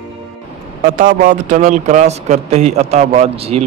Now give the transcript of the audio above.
Attabad tunnel cross करते ही अताबाद झील